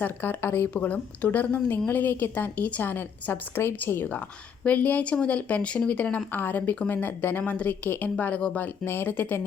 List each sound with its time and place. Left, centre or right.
0.0 s speech: left